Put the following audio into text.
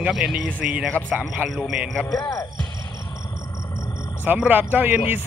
ครับ NEC นะครับ 3,000 ลูเมนครับ สำหรับเจ้า NEC